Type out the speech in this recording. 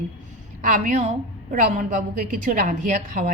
আমিও রমণবাবুকে কিছু রাঁধিয়া খাওয়াই।